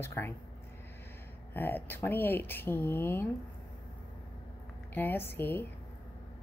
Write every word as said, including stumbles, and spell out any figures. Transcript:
Was crying. Uh, twenty eighteen N I S C.